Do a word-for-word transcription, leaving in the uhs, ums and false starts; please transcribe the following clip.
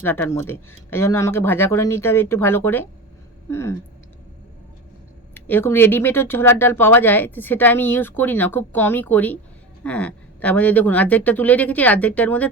মশলাটার মধ্যে। তাই জন্য আমাকে ভাজা করে নিতে হবে একটু ভালো করে। হুম, এরকম রেডিমেডও ছোলার ডাল পাওয়া যায়, তো সেটা আমি ইউজ করি না, খুব কমই করি। হ্যাঁ, তার মধ্যে দেখুন অর্ধেকটা তুলে রেখেছি, অর্ধেকটার মধ্যে।